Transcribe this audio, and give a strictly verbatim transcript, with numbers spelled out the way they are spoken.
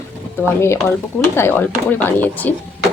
তো আমি অল্প কুল, তাই অল্প করে বানিয়েছি।